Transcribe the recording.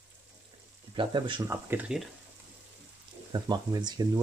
Die Platte habe ich schon abgedreht. Das machen wir jetzt hier nur.